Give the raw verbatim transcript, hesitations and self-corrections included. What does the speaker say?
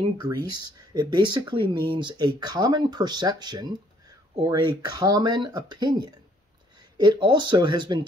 Greece. It basically means a common perception or a common opinion. It also has been